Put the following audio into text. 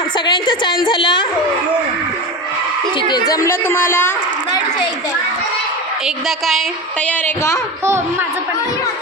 सगळ्यांचं छान झालं? ठीक आहे, जमलं तुम्हाला? एकदा काय तयार आहे का? हो, माझं पण.